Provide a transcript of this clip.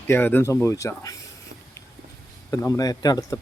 അത്യാഹിതം സംഭവിച്ച ഇപ്പം നമ്മുടെ ഏറ്റവും അടുത്ത.